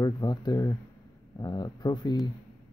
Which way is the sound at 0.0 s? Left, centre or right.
Centre.